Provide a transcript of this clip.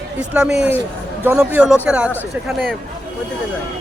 ইসলামী জনপ্রিয় লোকেরা সেখানে।